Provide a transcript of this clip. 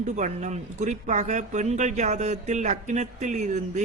பண்ணும். குறிப்பாக பெண்கள் ஜாதகத்தில் லக்கினத்தில் இருந்து